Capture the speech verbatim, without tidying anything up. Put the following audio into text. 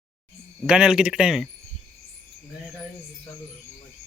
गाण्याला किती टाईम आहे?